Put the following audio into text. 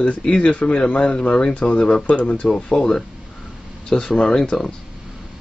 It's easier for me to manage my ringtones if I put them into a folder just for my ringtones.